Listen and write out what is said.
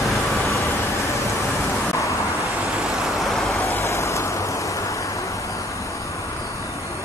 (no speech)